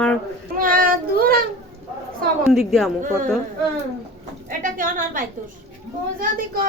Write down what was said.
কোন দিক দিয়ে আমু কত? এটা কি অনার বাইতুস? যদি।